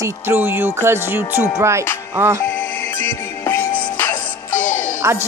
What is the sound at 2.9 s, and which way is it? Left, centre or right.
Music, left.